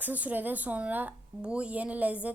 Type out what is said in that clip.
Kısa sürede sonra bu yeni lezzet.